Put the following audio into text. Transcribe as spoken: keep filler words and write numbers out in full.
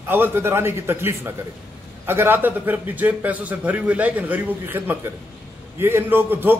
अव्वल तो इधर आने की तकलीफ ना करे, अगर आता तो फिर अपनी जेब पैसों से भरी हुई लाए, इन गरीबों की खिदमत करे। ये इन लोगों को धोखा।